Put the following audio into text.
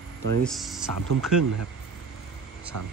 ตอนนี้3 ทุ่มครึ่งนะครับ 3